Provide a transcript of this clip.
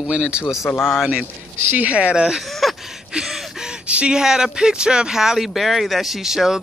Went into a salon and she had a picture of Halle Berry that she showed.